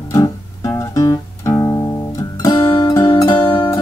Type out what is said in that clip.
(no speech)